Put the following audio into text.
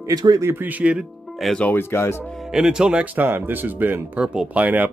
It's greatly appreciated, as always, guys. And until next time, this has been Purple Pineapple.